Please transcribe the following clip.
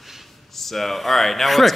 So, all right, now what's